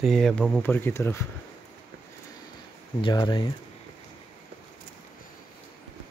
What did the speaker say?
तो ये अब हम ऊपर की तरफ जा रहे हैं।